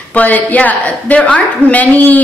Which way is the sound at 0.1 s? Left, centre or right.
Left.